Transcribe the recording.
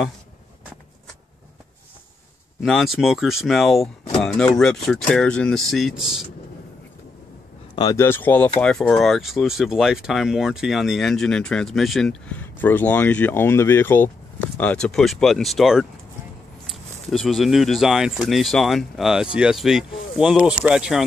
Non-smoker smell, no rips or tears in the seats. Does qualify for our exclusive lifetime warranty on the engine and transmission for as long as you own the vehicle. It's a push button start. This was a new design for Nissan. It's the SV. One little scratch here on